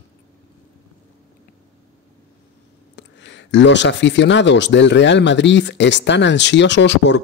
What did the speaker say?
Los aficionados del Real Madrid están ansiosos por